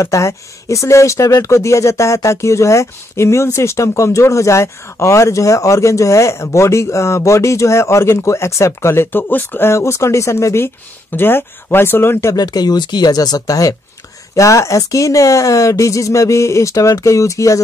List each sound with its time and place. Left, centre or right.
0.0 s speech: left
12.4 s speech: left